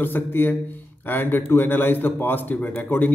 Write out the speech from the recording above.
कर सकती है and to analyse the past event. Accordingly.